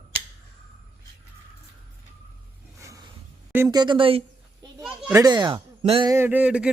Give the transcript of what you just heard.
Cream cake എന്തായി? റെഡിയായാ? എടുക്ക്.